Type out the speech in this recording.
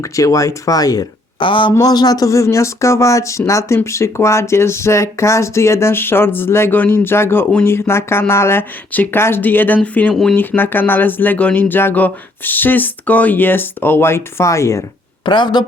Punkcie Whitefire. A można to wywnioskować na tym przykładzie, że każdy jeden short z Lego Ninjago u nich na kanale, czy każdy jeden film u nich na kanale z Lego Ninjago, wszystko jest o Whitefire.